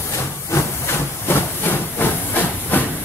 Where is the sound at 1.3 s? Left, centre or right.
Left.